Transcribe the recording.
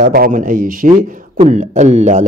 أو من أي شيء. كل.